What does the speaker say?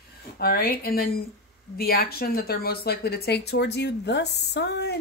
All right, and then the action that they're most likely to take towards you, the Sun.